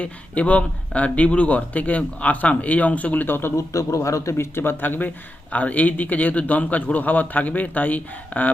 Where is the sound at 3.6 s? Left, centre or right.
Left.